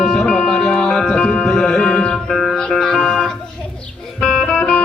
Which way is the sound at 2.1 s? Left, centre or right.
Centre.